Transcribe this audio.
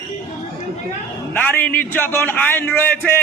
নারী নির্যাতন আইন রয়েছে।